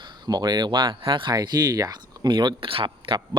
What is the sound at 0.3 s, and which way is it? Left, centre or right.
Speech, right.